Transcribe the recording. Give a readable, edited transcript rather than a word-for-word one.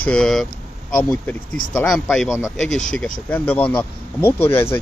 Amúgy pedig tiszta lámpái vannak, egészségesek, rendben vannak. A motorja ez egy